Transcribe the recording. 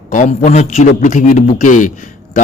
কম্পন হচ্ছিল পৃথিবীর বুকে।